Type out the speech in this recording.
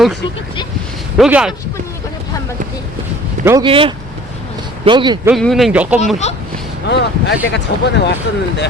그렇겠지? 여기 안 30분이니까 반 맞지? 여기 은행 옆 건물. 아, 내가 저번에 왔었는데.